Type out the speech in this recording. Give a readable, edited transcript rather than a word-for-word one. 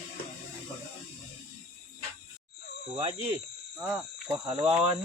ભુવાજી. હા. કોઈ હલવાવાનું.